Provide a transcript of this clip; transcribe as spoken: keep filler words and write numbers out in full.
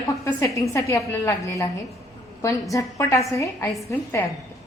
फक्त सेटिंगसाठी आपल्याला लागलेलं आहे, पण झटपट असं हे आईस्क्रीम तयार होतं.